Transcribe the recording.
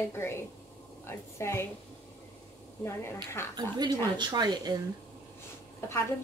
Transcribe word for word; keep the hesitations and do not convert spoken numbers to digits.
Agree. I'd say nine and a half. I really want to try it in a paddling.